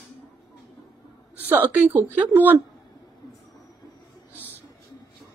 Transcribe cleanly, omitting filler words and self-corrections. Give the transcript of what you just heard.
Sợ kinh khủng khiếp luôn.